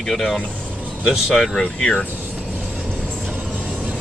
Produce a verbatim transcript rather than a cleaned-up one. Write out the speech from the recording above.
Go down this side road here.